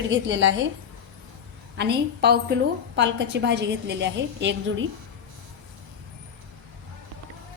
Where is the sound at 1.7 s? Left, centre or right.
Centre.